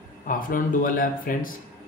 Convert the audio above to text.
Offline dual app friends.